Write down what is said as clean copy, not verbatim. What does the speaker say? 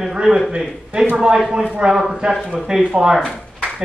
Agree with me. They provide 24-hour protection with paid firemen.